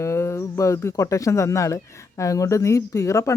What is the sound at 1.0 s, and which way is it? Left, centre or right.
Speech, left.